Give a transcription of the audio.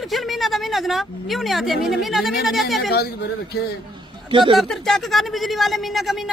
महीना दा महीना जनाब, क्यों नहीं आते? महीना दा महीना देते हैं बिल। तो दफ्तर चेक करन बिजली वाले, महीना का महीना।